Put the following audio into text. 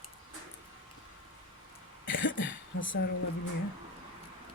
Hasar olabiliyor.